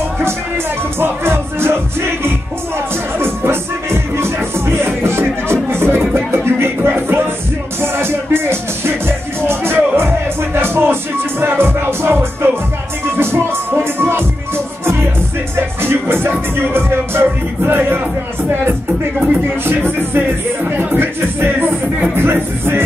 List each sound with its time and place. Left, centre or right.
0.9 s music: right
15.5 s music: right
20.2 s music: right